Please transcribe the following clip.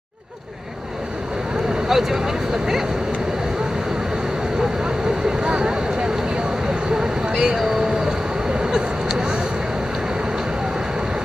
Oh, do you want me to flip it? Fail.